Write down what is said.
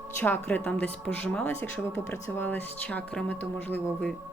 Чакри там десь пожимались. Якщо ви попрацювали з чакрами, то, можливо, ви.